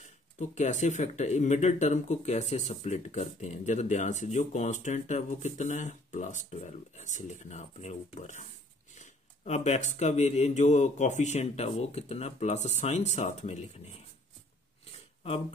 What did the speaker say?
तो कैसे factor, middle term को कैसे स्प्लिट करते हैं, जरा ध्यान से। जो कांस्टेंट है वो कितना है, प्लस 12, ऐसे लिखना आपने ऊपर। अब x का वेरिएंट जो कॉफिशिएंट है वो कितना, प्लस साइन साथ में लिखने हैं। अब।